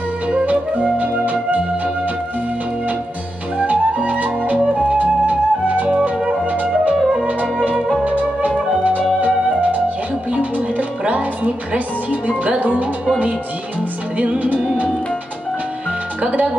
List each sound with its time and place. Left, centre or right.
0.3 s music: right
3.5 s flute: right
6.5 s music: right
8.0 s music: right
14.4 s music: right
16.2 s music: right